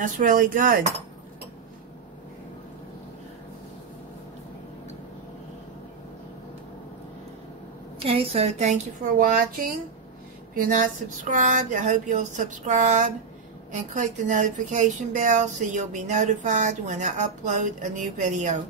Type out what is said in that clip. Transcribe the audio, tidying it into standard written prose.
That's really good. Okay, so thank you for watching. If you're not subscribed, I hope you'll subscribe and click the notification bell so you'll be notified when I upload a new video.